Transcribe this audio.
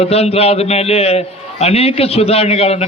ಸ್ವತಂತ್ರ ಆದ ಮೇಲೆ ಅನೇಕ ಸುಧಾರಣೆಗಳನ್ನು.